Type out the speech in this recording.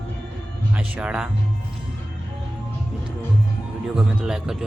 આ શાળા. મિત્રો, વિડીયો ગમે તો લાઈક કરજો.